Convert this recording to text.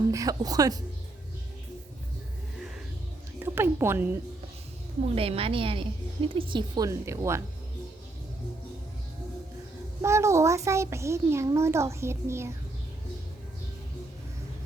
แท้อ้วน เธอไปหม่น หม่องใดมาเนี่ยนี่ มีแต่ขี้ฝุ่นแต่อ้วน บ่รู้ว่าใส่ไปเฮ็ดหยังเนาะดอกเห็ดเนี่ย